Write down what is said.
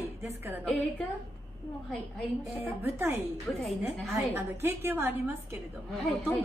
ですから映画も入りましたか？舞台ですね。はい、経験はありますけれども、ほとんど。